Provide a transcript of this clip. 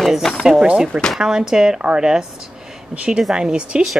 Is super, super talented artist, and she designed these t-shirts.